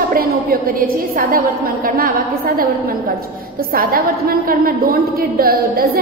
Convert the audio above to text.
આપણે એનો ઉપયોગ કરીએ છીએ સાદા વર્તમાન કાળમાં. આ વાક્ય સાદા વર્તમાન કાળ છે, તો સાદા વર્તમાન કાળમાં ડોન્ટ કે ડઝન્ટ.